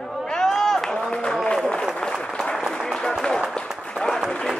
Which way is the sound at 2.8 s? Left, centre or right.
Centre.